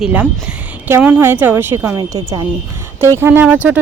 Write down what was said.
দিলাম। কেমন হয়েছে অবশ্যই কমেন্টে জানিও। তো এখানে আমার ছোট।